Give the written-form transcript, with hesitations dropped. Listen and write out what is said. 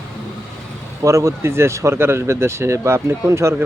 পরবর্তী যে সরকার আসবে দেশে, বা আপনি কোন সরকার?